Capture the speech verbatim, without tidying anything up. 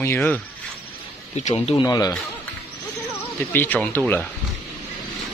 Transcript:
Như cái trồng tu nó là cái bí trồng tu là.